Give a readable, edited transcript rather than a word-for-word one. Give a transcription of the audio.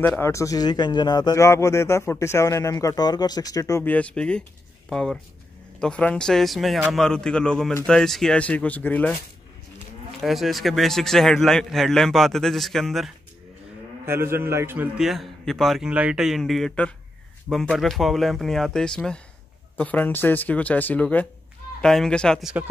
अंदर 800 सीसी का इंजन आता है जो आपको देता है 47 Nm का टॉर्क और 62 bhp की पावर। तो फ्रंट से इसमें यहाँ मारुति का लोगो मिलता है। इसकी ऐसी कुछ ग्रिल है, ऐसे इसके बेसिक से हेडलैम्प आते थे जिसके अंदर हेलोजन लाइट्स मिलती है। ये पार्किंग लाइट है, ये इंडिकेटर, बम्पर पे फॉग लैंप नहीं आते इसमें। तो फ्रंट से इसकी कुछ ऐसी लुक है। टाइम के साथ इसका।